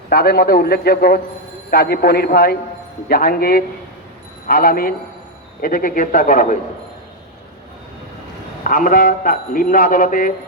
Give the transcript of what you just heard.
তাদের মধ্যে উল্লেখযোগ্য কাজী পনির ভাই, জাহাঙ্গীর, আলামিন, এদেরকে গ্রেপ্তার করা হয়েছে। আমরা নিম্ন আদালতে।